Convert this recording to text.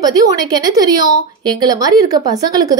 பத்தி உனக்கு என்ன தெரியும்? எங்களை மாதிரி இருக்க பசங்களுக்கு.